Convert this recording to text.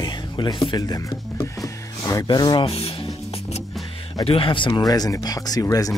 Will I fill them? Am I better off? I do have some resin, epoxy resin.